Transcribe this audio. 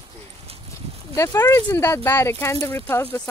The fur isn't that bad. It kind of repels the sun.